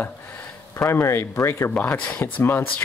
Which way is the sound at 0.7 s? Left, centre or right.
Left.